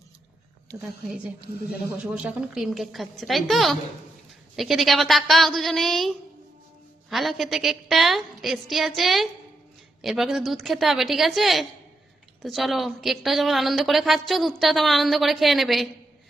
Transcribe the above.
তো দেখো এই যে দুজনে বসে বসে এখন ক্রিম কেক খাচ্ছে, তাই তো? দেখে দেখে আবার তাকাও দুজনেই। ভালো খেতে কেকটা, টেস্টি আছে। এরপর কিন্তু দুধ খেতে হবে, ঠিক আছে? তো চলো, কেকটা যেমন আনন্দ করে খাচ্ছ, দুধটা তেমন আনন্দ করে খেয়ে নেবে।